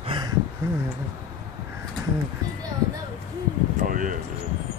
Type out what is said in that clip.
Oh yeah.